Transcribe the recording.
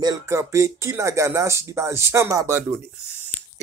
Men l kanpe kinaganach, li pa janm abandone.